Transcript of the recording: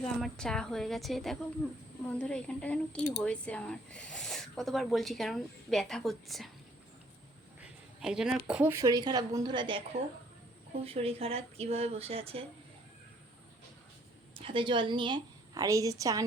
আমার চা হয়ে গেছে। দেখো বন্ধুরা, এখানটা যেন কি হয়েছে আমার, কতবার বলছি, কারণ ব্যথা করছে। একজনের খুব শরীর খারাপ বন্ধুরা, দেখো খুব শরীর খারাপ, কীভাবে বসে আছে হাতে জল নিয়ে। আর এই যে চা।